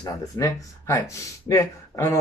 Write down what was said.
なんですね。はい。で、